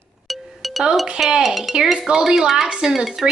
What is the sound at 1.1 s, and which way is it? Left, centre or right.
A woman's voice, centre.